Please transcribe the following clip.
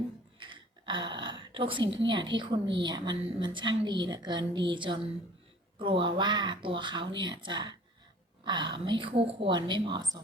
ทุกสิ่งทุกอย่างที่คุณมีอ่ะมันช่างดีเหลือเกินดีจน กลัวว่าตัวเขาเนี่ยจะ ไม่คู่ควรไม่เหมาะสม